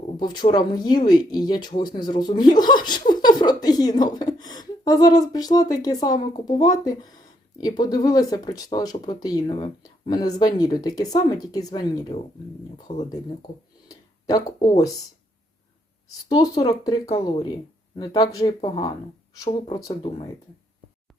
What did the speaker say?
Бо вчора ми їли, і я чогось не зрозуміла, що воно протеїнове. А зараз прийшла таке саме купувати і подивилася, прочитала, що протеїнове. У мене з ваніллю таке саме, тільки з ваніллю в холодильнику. Так ось, 143 калорії. Не так вже і погано. Що ви про це думаєте?